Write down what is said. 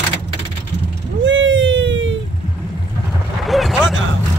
Whee! Ui, corona.